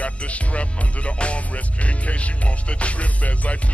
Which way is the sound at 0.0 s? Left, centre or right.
Left.